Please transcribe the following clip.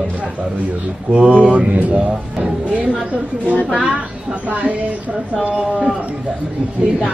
Karo ya rukun gitu. Nggih, matur suwun, Pak. Bapake kersa tindak.